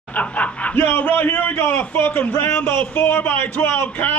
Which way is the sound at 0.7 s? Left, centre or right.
Left.